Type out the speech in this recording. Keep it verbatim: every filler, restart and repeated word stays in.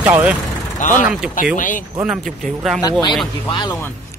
Trời ơi, có năm mươi triệu, máy, có năm mươi triệu ra mua máy bằng chìa khóa luôn anh.